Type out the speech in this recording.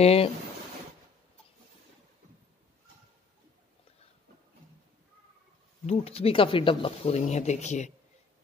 Roots भी काफ़ी develop हो रही हैं, देखिए।